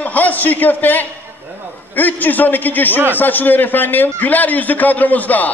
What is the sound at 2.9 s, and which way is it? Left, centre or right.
Speech, right.